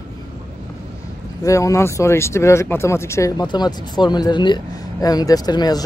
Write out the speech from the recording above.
Ve ondan sonra işte birazcık matematik formüllerini defterime yazacağım.